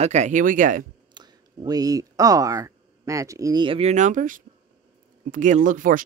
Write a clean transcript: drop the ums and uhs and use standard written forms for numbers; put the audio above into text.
Okay, here we go. We are match any of your numbers. Again, looking for a